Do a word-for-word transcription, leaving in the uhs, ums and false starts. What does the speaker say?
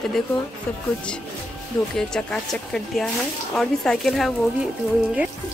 तो देखो सब कुछ धो के चकाचक कर दिया है, और भी साइकिल है वो भी धोएंगे।